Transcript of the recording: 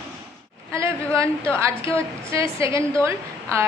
Hello everyone, তো আজকে হচ্ছে সেকেন্ড দোল। আর